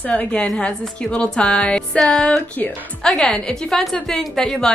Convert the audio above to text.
So again, has this cute little tie. So cute. Again, if you find something that you like,